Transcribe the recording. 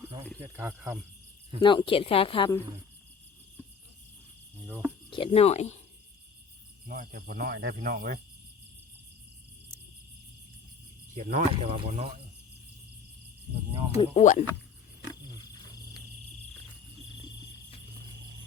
น้องเขียดขาคำ น้องเขียดขาคำ นี่ดู เขียดหน่อย น้อยแต่บ่น้อยได้พี่น้องเอ้ย เขียดน้อยแต่ว่าบ่น้อย มันย่อม มันอ้วน